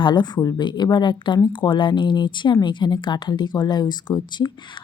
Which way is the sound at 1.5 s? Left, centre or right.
Left.